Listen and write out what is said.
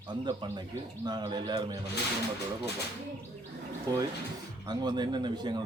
அந்த பண்ணைக்கு நாங்கள் எல்லாருமே வந்து குடும்பத்தோடு போகிறோம். போய் அங்கே வந்து என்னென்ன விஷயங்கள்.